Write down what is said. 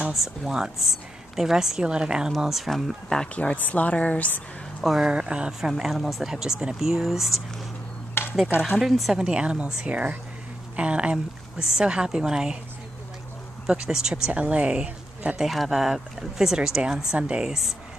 Else wants. They rescue a lot of animals from backyard slaughters or from animals that have just been abused. They've got 170 animals here, and I was so happy when I booked this trip to LA that they have a visitor's day on Sundays.